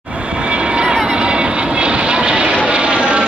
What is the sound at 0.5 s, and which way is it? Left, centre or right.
Vehicle, right.